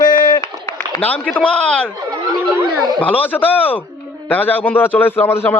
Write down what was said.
নাম কি তোমার? ভালো আছো তো? দেখা যাক বন্ধুরা, চলে এসেছে আমাদের সামনে।